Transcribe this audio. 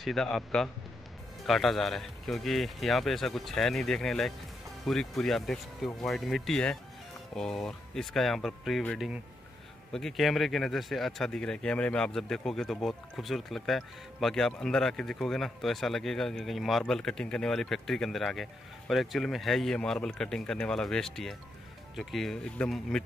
सीधा आपका काटा जा रहा है, क्योंकि यहाँ पे ऐसा कुछ है नहीं देखने लायक। पूरी पूरी आप देख सकते हो वाइट मिट्टी है और इसका यहाँ पर प्री वेडिंग, बाकी कैमरे की नज़र से अच्छा दिख रहा है। कैमरे में आप जब देखोगे तो बहुत खूबसूरत लगता है, बाकी आप अंदर आके देखोगे ना तो ऐसा लगेगा कि कहीं मार्बल कटिंग करने वाली फैक्ट्री के अंदर आ गए। और एक्चुअली में है ये मार्बल कटिंग करने वाला वेस्ट ही है, जो कि एकदम मिट्टी।